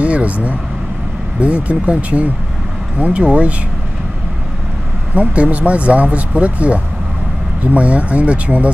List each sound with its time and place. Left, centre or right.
0.0 s speech: right
5.1 s speech: right